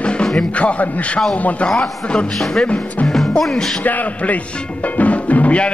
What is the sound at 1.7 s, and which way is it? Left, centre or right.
Speech, centre.